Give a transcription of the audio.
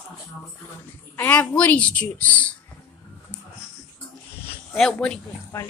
I have Woody's juice. That Woody would find.